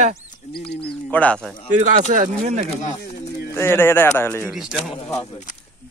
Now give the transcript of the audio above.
কটা আছে? এরকম আছে, নিবেন নাকি? এটা এটা এটা হলে 30টার মতো আছে।